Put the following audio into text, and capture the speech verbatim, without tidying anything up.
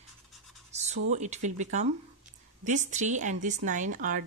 So it will become this three and this nine are.